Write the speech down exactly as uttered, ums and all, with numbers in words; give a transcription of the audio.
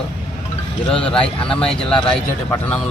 ఈరోజు రాయ్ అన్నమయ్య జిల్లా రాయచోటి పట్టణంలో.